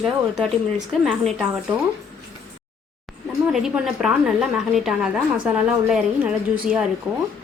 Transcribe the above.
ஒரு 30 மினிட்ஸ்க்கு மேக்னேட் ஆகட்டும். நம்ம ரெடி பண்ண ப்ரான் நல்லா மேக்னேட் ஆனால் தான் மசாலாலாம் உள்ளே இறங்கி நல்லா ஜூஸியாக இருக்கும்.